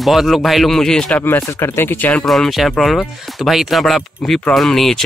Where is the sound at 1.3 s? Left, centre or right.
Left.